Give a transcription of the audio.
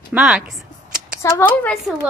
Max. Só vamos ver se o